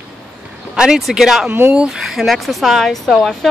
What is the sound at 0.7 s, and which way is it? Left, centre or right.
Speech, centre.